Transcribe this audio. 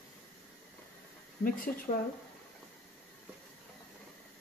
Mix it well.